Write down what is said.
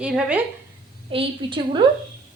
এইভাবে এই পিঠেগুলো।